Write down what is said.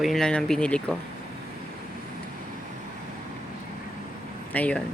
Yun lang ang binili ko. Ayun.